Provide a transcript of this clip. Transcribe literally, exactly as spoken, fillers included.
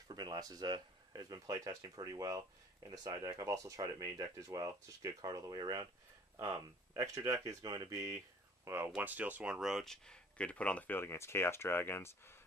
Forbidden Lance is a, has been playtesting pretty well in the side deck. I've also tried it main decked as well. It's just a good card all the way around. Um, extra deck is going to be well, one Steelswarm Roach, good to put on the field against Chaos Dragons.